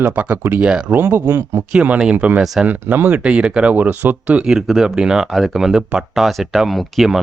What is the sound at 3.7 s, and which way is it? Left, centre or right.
Speech, right.